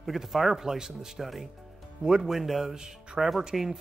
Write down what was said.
Look at the fireplace in the study. Wood windows, travertine